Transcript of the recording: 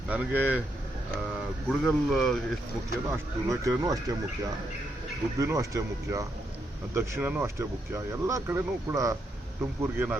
ನನಗೆ ಕುಡಗಲ್ ಎಷ್ಟು ಮುಖ್ಯನೋ ಅಷ್ಟು ತುರುವೇಕೆರೆನೂ ಅಷ್ಟೇ ಮುಖ್ಯ, ಗುಬ್ಬಿನೂ ಅಷ್ಟೇ ಮುಖ್ಯ, ದಕ್ಷಿಣನೂ ಅಷ್ಟೇ ಮುಖ್ಯ. ಎಲ್ಲ ಕಡೆನೂ ಕೂಡ ತುಮಕೂರಿಗೆ ಏನಾಗಬೇಕು.